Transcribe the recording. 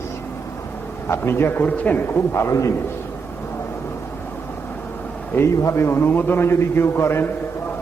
আপনি যা করছেন খুব ভালো জিনিস। এইভাবে অনুমোদন যদি কেউ করেন।